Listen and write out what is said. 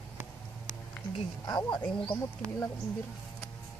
Gig awa na imong kamot kini na ko bira.